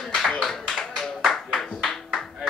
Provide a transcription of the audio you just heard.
Yes.